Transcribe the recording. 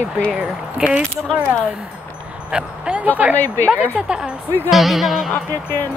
Bear. Guys, Look around. Ano, Baka may bear. Bakit sa taas? Uy, gagi, nakakaakyat kaya.